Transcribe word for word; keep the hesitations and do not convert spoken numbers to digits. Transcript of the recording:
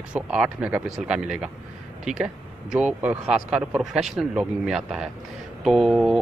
सौ आठ मेगापिक्सल का मिलेगा, ठीक है, जो ख़ासकर प्रोफेशनल व्लॉगिंग में आता है। तो।